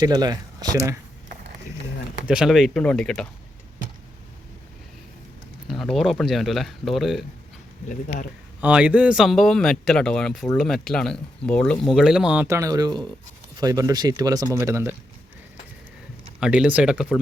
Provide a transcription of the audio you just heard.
ഇല്ലല്ലേ അശ്വിനെ? അത്യാവശ്യം നല്ല വെയിറ്റ് ഉണ്ട് വണ്ടി കേട്ടോ. ഡോർ ഓപ്പൺ ചെയ്യാൻ പറ്റുമല്ലേ? ഡോറ്. ആ, ഇത് സംഭവം മെറ്റലാട്ടോ, ഫുള്ള് മെറ്റലാണ്. മുകളിൽ മാത്രമാണ് ഒരു ഫൈബറിന്റെ ഒരു ഷീറ്റ് പോലെ സംഭവം വരുന്നുണ്ട്. അടിയിലും സൈഡൊക്കെ ഫുൾ.